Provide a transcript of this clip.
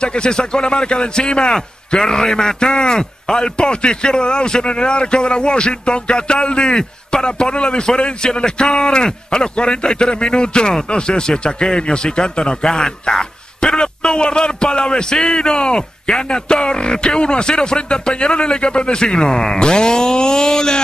Que se sacó la marca de encima, que remató al poste izquierdo de Dawson en el arco de la Washington Cataldi para poner la diferencia en el score a los 43 minutos. No sé si es chaqueño, si canta o no canta, pero le no guardar para vecino. Gana Torque 1-0 frente a Peñarol en el campeón de siglo. ¡Gol!